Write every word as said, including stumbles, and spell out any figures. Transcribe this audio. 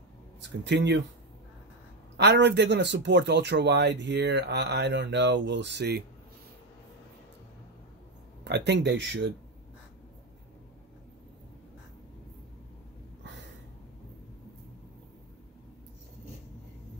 Let's continue. I don't know if they're gonna support ultra wide here. I, I don't know. We'll see. I think they should.